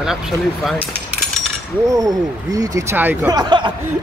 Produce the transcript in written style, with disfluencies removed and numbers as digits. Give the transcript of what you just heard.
An absolute fine. Whoa, easy tiger.